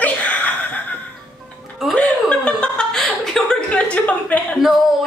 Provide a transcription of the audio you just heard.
Ooh. Okay, we're going to do a man. No,